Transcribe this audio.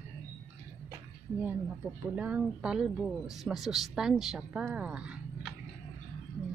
Yan, mapupulang talbos. Masustansya pa.